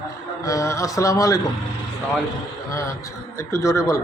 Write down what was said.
আসসালামু আলাইকুম। আচ্ছা, একটু জোরে বলবেন।